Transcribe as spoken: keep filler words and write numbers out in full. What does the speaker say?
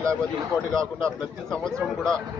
లేకపోతే ఇంకోటి కాకుండా ప్రతి సంవత్సరం కూడా.